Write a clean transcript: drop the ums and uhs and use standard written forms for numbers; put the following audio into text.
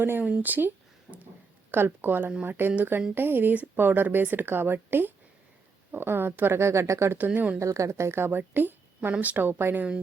ఉంచి కలుపుకోవాలన్నమాట. ఎందుకంటే ఇది పౌడర్ బేస్డ్ కాబట్టి త్వరగా గడ్డ కడుతుంది, ఉండలు కడతాయి. కాబట్టి మనం స్టవ్ పైన.